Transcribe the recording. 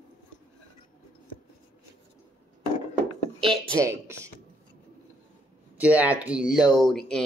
it takes to actually load